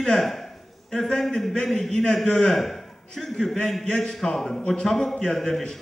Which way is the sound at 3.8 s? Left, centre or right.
Centre.